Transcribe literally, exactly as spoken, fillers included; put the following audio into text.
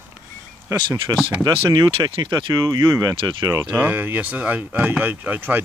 That's interesting. That's a new technique that you, you invented, Gerald, huh? Uh, yes, I, I, I, I tried.